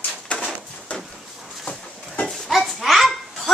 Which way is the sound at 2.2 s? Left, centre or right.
Centre.